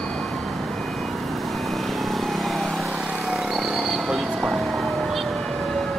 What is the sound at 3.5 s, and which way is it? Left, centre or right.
Music, centre.